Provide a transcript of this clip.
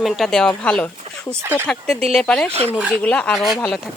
দেওয়া ভালো। সুস্থ থাকতে দিলে পারে সেই মুরগিগুলো আরও ভালো থাকে।